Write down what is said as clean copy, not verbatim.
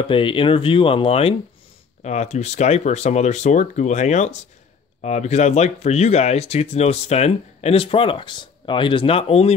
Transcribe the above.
Up a interview online through Skype or some other sort, Google Hangouts, because I'd like for you guys to get to know Sven and his products. He does not only